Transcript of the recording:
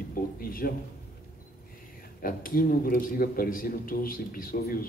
Botijão. Aqui no Brasil apareceram todos os episódios.